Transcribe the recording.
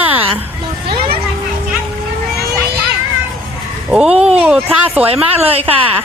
โอ้ท่าสวยมากเลยค่ะ